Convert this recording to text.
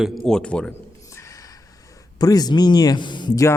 отвори. При зміні